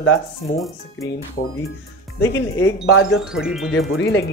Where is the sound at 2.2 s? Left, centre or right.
Left.